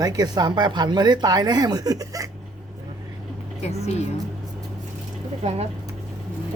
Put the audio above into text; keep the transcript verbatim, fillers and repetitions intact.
ไหนเกรดสามแปรผันมาได้ตายแน่มึง เกรดสี่เหรอ รู้สึกครับ